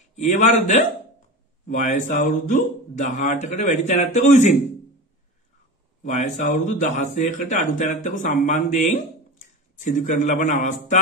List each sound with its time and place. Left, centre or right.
0.1 s a man's voice: left
6.0 s speech: left